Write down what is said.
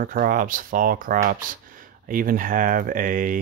Crops, fall crops. I even have a